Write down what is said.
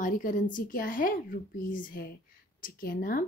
हमारी करेंसी क्या है? रुपीज़ है, ठीक है ना।